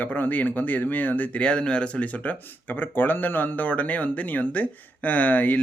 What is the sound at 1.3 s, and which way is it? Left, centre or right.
Speech, left.